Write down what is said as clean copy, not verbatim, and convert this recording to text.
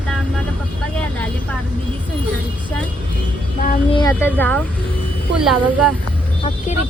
आता आम्हाला पप्पा घ्यायला आले पारू दिदी संचा रिक्षा. मग आम्ही आता जाव. फुला बघा अख्खी.